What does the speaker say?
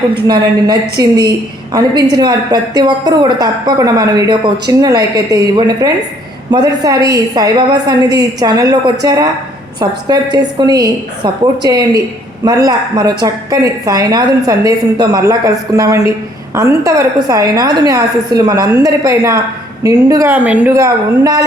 అనుకుంటున్నానండి. నచ్చింది అనిపించిన వారు ప్రతి ఒక్కరూ కూడా తప్పకుండా మన వీడియోకి ఒక చిన్న లైక్ అయితే ఇవ్వండి ఫ్రెండ్స్. మొదటిసారి సాయిబాబా సన్నిధి ఛానల్లోకి వచ్చారా, సబ్స్క్రైబ్ చేసుకుని సపోర్ట్ చేయండి. మరలా మరో చక్కని సాయినాథుని సందేశంతో మరలా కలుసుకుందామండి. అంతవరకు సాయినాథుని ఆశీస్సులు మనందరిపైన నిండుగా మెండుగా ఉండాలి.